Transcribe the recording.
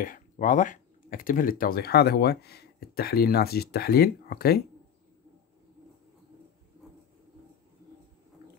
واضح؟ اكتبها للتوضيح. هذا هو التحليل، ناتج التحليل. okay.